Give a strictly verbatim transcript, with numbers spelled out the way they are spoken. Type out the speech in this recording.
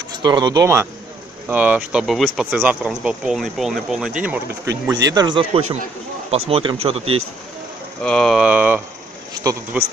В сторону дома, чтобы выспаться, и завтра у нас был полный-полный-полный день. Может быть, в какой-нибудь музей даже заскочим, посмотрим, что тут есть, что тут выставлено.